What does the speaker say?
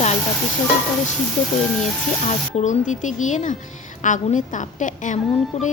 ডালটা প্রেশার কুকারে সিদ্ধ করে নিয়েছি। আর ফোড়ন দিতে গিয়ে না আগুনের তাপটা এমন করে।